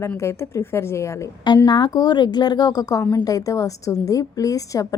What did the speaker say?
అయితే ప్రిఫర్ చేయాలి. అండ్ నాకు రెగ్యులర్గా ఒక కామెంట్ అయితే వస్తుంది, ప్లీజ్ చెప్ప.